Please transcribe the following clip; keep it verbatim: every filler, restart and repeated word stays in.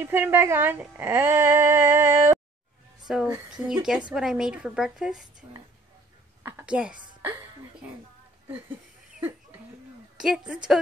You put them back on. Oh. So, can you guess what I made for breakfast? What? Guess. I can't. I don't know. Guess.